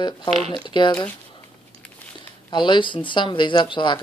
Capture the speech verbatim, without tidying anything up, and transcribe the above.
Holding it together. I loosened some of these up so I could.